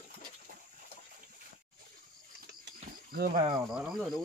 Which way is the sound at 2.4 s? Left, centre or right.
Right.